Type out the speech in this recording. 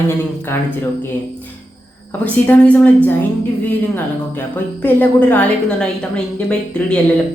ഞാൻ നിങ്ങൾക്ക് കാണിച്ചു. ഓക്കെ, അപ്പോൾ ഇതാണ് നമ്മളെ ജൈൻറ്റ് വീലും കാര്യങ്ങളൊക്കെ. അപ്പോൾ ഇപ്പോൾ എല്ലാ കൂട്ടരും ആലോചിക്കുന്നുണ്ടായി നമ്മളെ Indian bike 3D അല്ലല്ലോ.